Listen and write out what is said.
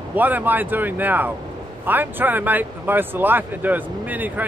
What am I doing now? I'm trying to make the most of life and do as many crazy